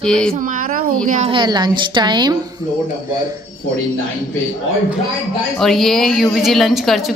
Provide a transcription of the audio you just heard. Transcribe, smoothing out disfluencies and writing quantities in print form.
ये हमारा हो गया है lunch time, floor number 49 पे। और ये यूवीजी लंच कर चुके।